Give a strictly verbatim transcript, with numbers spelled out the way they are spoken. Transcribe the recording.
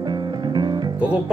Todo.